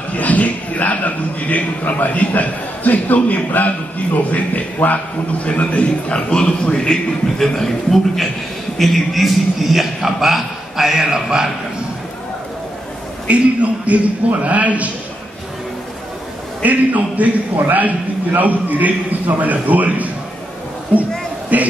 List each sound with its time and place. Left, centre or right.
0.1 s a man's voice: left; by 11.4 s centre
13.3 s a man's voice: right
16.6 s a man's voice: right
21.5 s a man's voice: right